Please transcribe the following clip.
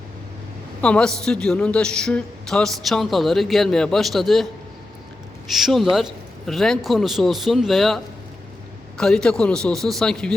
Ama stüdyonun da şu tarz çantaları gelmeye başladı. Şunlar renk konusu olsun veya kalite konusu olsun sanki bir